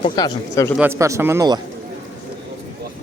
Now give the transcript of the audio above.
Покажемо. Це вже 21 минула.